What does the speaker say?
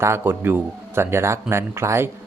รากฏอยู่ สัญลักษณ์นั้นคล้าย